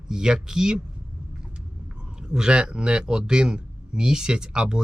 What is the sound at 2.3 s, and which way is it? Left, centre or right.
Speech, right.